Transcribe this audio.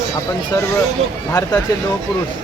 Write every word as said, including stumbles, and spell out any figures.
आपण सर्व भारताचे लोहपुरुष.